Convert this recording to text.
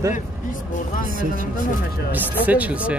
23 43.